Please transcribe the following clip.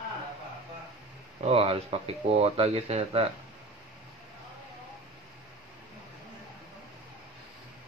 Oh, harus pakai kuota guys ternyata.